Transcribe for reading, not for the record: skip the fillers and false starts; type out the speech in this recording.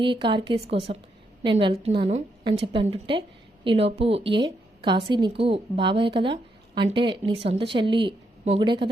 ఈ car case కోసం నేను వెళ్తున్నాను అని చెప్పి అంటుంటే ఈలోపు ఏ కాశీ నీకు బాబాయ్ కదా, అంటే నీ సొంత చెల్లి మొగుడే కదా.